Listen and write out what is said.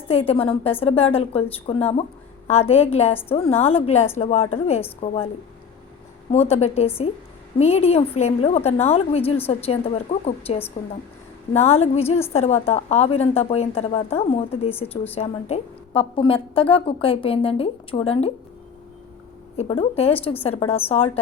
అయితే మనం పెసరబేడలు కొలుచుకున్నామో అదే గ్లాస్తో 4 గ్లాసుల వాటర్ వేసుకోవాలి. మూత పెట్టేసి మీడియం ఫ్లేమ్లో ఒక 4 విజిల్స్ వచ్చేంత వరకు కుక్ చేసుకుందాం. 4 విజిల్స్ తర్వాత ఆవిరంతా పోయిన తర్వాత మూత తీసి చూసామంటే పప్పు మెత్తగా కుక్ అయిపోయిందండి. చూడండి, ఇప్పుడు టేస్ట్కి సరిపడా సాల్ట్.